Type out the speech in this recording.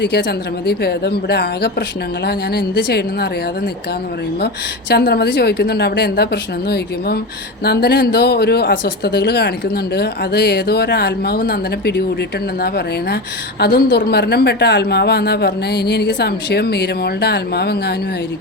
ചന്ദ്രമതി ഭേദം, ഇവിടെ ആകെ പ്രശ്നങ്ങളാണ്, ഞാൻ എന്ത് ചെയ്യണമെന്ന് അറിയാതെ നിൽക്കാന്ന് പറയുമ്പോൾ ചന്ദ്രമതി ചോദിക്കുന്നുണ്ട് അവിടെ എന്താ പ്രശ്നം എന്ന് ചോദിക്കുമ്പം നന്ദന എന്തോ ഒരു അസ്വസ്ഥതകൾ കാണിക്കുന്നുണ്ട്. അത് ഏതോ ഒരു ആത്മാവ് നന്ദനെ പിടികൂടിയിട്ടുണ്ടെന്നാണ് പറയണേ. അതും ദുർമരണം പെട്ട ആത്മാവാന്നാണ് പറഞ്ഞത്. ഇനി എനിക്ക് സംശയം മീരമോളുടെ ആത്മാവെങ്ങാനും ആയിരിക്കും.